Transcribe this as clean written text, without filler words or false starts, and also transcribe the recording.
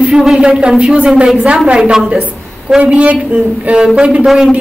If you will get confused in the exam, write down this. कोई भी दो।